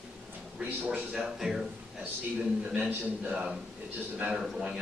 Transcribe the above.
Resources out there, as Stephen mentioned, it's just a matter of going